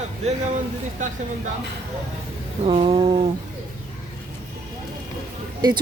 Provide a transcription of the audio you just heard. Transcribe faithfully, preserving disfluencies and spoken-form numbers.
যে যেমন জিনিস তার সেমন দাম। ও। এই।